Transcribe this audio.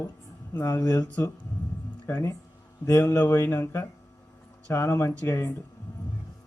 నాకు తెలుసు, కానీ దేవునిలో పోయినాక చాలా మంచిగా అయ్యిండు.